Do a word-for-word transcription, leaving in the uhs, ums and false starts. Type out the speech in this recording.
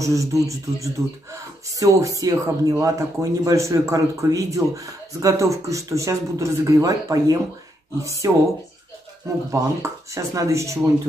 Ждут, ждут, ждут. Все, всех обняла. Такое небольшое короткое видео с готовкой, что сейчас буду разогревать, поем. И все. Мукбанг. Сейчас надо еще чего-нибудь.